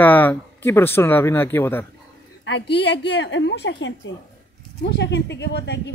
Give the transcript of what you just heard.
¿Qué persona viene aquí a votar? Aquí es mucha gente que vota aquí.